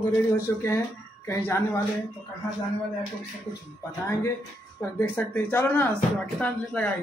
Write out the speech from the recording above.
Ready हो चुके हैं, कहीं जाने वाले हैं, तो कहाँ जाने वाले हैं आपको सब कुछ बताएंगे। तो देख सकते हैं, चलो ना, कितना लेट लगाएंगे।